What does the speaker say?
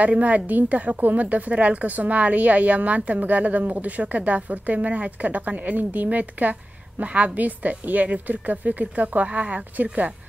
Arrimaha diinta xukuumadda federaalka Soomaaliya ayaa maanta magaalada Muqdisho ka daahfurtay manhajka dhaqan celin diimeedka maxaabiista iyo ciribtirka fikirka kooxaha xagjirka.